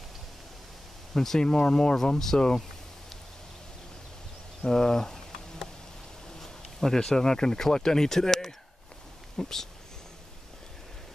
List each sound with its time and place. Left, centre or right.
1.1 s speech: centre
1.4 s speech: left
2.1 s speech: centre
4.6 s speech: left
6.4 s speech: centre